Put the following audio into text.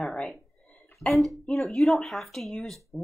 All right. And, you know, you don't have to use